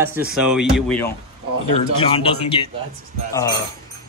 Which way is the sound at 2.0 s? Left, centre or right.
Centre.